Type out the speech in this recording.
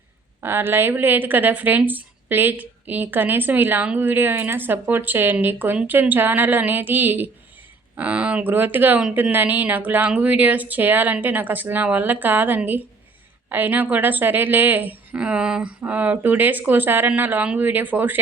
Live లేదు కదా friends, please ఈ కనీసం ఈ లాంగ్ వీడియో అయినా సపోర్ట్ చేయండి. కొంచెం ఛానల్ అనేది గ్రోత్గా ఉంటుందని. నాకు లాంగ్ వీడియోస్ చేయాలంటే నాకు అసలు నా వల్ల కాదండి. అయినా కూడా సరేలే, 2 డేస్కి ఒకసారన్నా long video post.